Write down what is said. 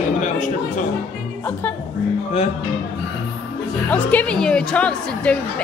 In the metal strip at all. Okay. Yeah. I was giving you a chance to do.